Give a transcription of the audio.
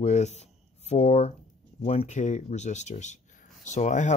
With four 1K resistors. So I have